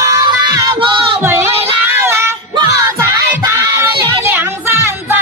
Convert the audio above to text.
我为了我再打两三。